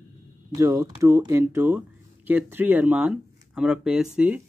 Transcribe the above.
যোগ 2 into K3 এর মান আমরা পেয়েছি।